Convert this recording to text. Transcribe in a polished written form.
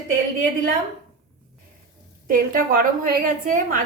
তেল দিয়ে দিলাম। তেলটা গরম হয়ে গেছে।